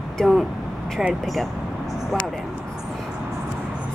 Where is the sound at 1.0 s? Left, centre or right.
Centre.